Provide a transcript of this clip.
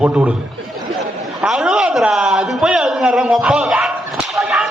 போட்டு விடு. அழுவாதடா, அதுக்கு போய் அழுதுங்க உங்க அப்பா.